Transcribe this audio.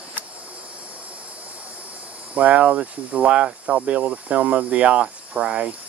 Well, this is the last I'll be able to film of the osprey.